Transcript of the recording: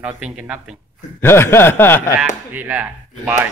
No thinking nothing. Relax, relax. Bye.